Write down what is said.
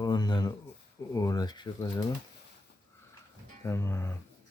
Ondan uğraşacak o zaman. Tamam.